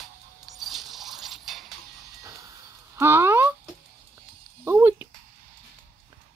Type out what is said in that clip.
Huh? Oh,